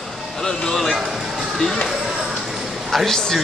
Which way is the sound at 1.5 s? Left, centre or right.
Centre.